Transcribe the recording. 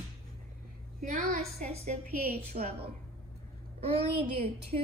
Now let's test the pH level. Only do 2